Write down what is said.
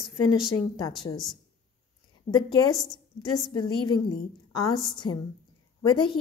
Finishing touches. The guest disbelievingly asked him whether he